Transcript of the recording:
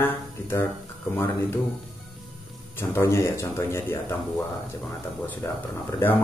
Kita kemarin itu contohnya di Atambua, cabang Atambua sudah pernah berdamai.